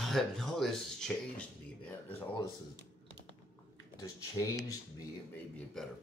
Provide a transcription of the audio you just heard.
And all this has changed me, man. All this has just changed me. It made me a better